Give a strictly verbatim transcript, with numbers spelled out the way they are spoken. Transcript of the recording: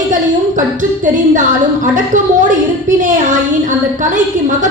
கலைகளையும் கற்றுத் தெரிந்தாலும் அடக்கமோடு இருப்பினே ஆயின் அந்த கலைக்கு மக.